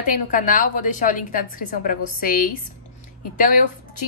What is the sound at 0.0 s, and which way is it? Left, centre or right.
A woman's voice, centre.